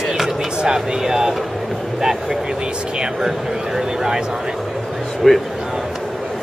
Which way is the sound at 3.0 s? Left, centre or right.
Centre.